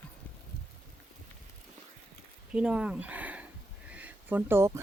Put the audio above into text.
พี่น้อง ฝนตก